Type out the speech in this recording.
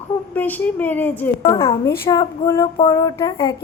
খুব বেশি বেড়ে যেত। আমি সবগুলো পরোটা একে।